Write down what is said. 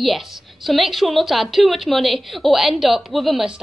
Yes, so make sure not to add too much money or end up with a mustache.